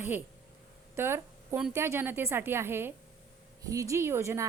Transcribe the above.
आहे, तर कोणत्या जनतेसाठी आहे ही जी योजना?